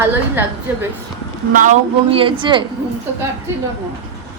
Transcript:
ভালোই লাগছে বেশ। মাও ঘুমিয়েছে। ঘুম তো কাটছিল না।